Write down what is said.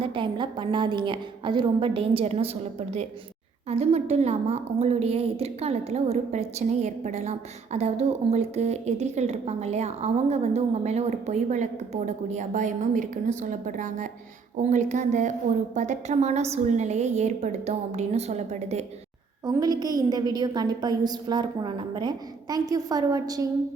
டைமில் பண்ணாதீங்க, அது ரொம்ப டேஞ்சர்னு சொல்லப்படுது. அது மட்டும் இல்லாமல் உங்களுடைய எதிர்காலத்தில் ஒரு பிரச்சனை ஏற்படலாம். அதாவது உங்களுக்கு எதிரிகள் இருப்பாங்க இல்லையா, அவங்க வந்து உங்கள் மேலே ஒரு பொய் வழக்கு போடக்கூடிய அபாயமும் இருக்குன்னு சொல்லப்படுறாங்க. உங்களுக்கு அந்த ஒரு பதற்றமான சூழ்நிலையை ஏற்படுத்தும் அப்படின்னு சொல்லப்படுது. உங்களுக்கு இந்த வீடியோ கண்டிப்பாக யூஸ்ஃபுல்லாக இருக்கும் நான் நம்புகிறேன். Thank you for வாட்சிங்.